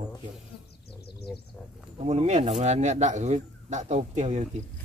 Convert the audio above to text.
មុនមានអ្នកដាក់ដាក់ទៅផ្ទះវាទៀត។